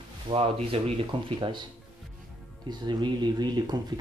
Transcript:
Wow, these are really comfy, guys. These are really, really comfy.